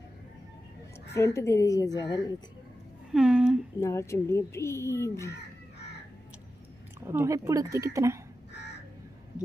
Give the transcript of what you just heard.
Front दे ज़्यादा नहीं थे। नाल चमड़ियाँ बरीक बरीक। ओहे पुड़कती कितना।